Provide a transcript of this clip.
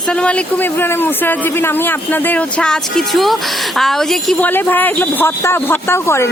আসসালামু আলাইকুম এভরিওয়ান, আমি মুসাররাত জাবিন। আমি আপনাদের হচ্ছে আজ কিছু ওই যে কি বলে ভাই, এগুলো ভর্তাও করেন।